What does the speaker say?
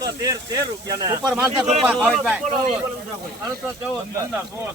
13, 13 રૂપિયાના. ઉપર માલ છે, ઉપર ભાવેશભાઈ. 314, 15, 16.